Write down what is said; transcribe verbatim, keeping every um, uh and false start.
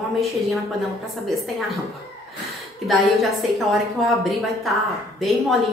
Uma mexidinha na panela pra saber se tem água. Que daí eu já sei que a hora que eu abrir vai tá bem molinho.